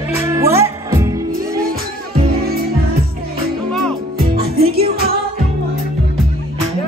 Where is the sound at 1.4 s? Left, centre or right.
Right.